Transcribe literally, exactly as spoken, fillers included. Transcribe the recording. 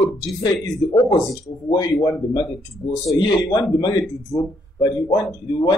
Different is the opposite of where you want the market to go. So here you want the market to drop, but you want you want.